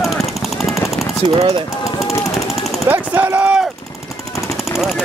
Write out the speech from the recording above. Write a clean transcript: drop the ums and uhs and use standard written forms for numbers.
Let's see, where are they? Back center!